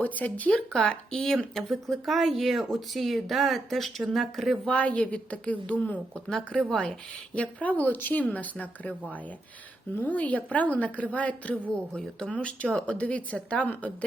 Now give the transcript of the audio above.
Оця дірка і викликає оці, да, те, що накриває від таких думок, от накриває. Як правило, чим нас накриває? Ну, і, як правило, накриває тривогою, тому що, от дивіться, там, де